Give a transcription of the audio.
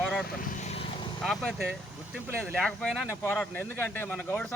పోరాడుతున్నాను. కాకపోతే గుర్తింపు లేదు, లేకపోయినా నేను పోరాడుతున్నాను. ఎందుకంటే మన గౌడ.